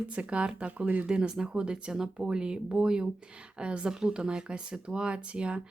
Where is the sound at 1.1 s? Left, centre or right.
Centre.